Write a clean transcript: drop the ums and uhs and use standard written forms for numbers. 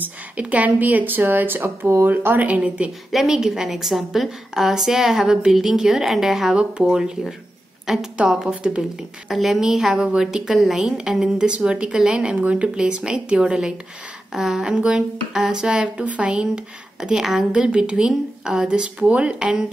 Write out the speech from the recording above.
It can be a church, a pole or anything. Let me give an example. Say I have a building here and I have a pole here at the top of the building. Let me have a vertical line, and in this vertical line I'm going to place my theodolite. So I have to find the angle between this pole and